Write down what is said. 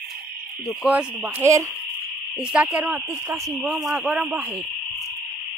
Do Costa, do Barreiro. Esse daqui era um antigo cacimbão, mas agora é um barreiro.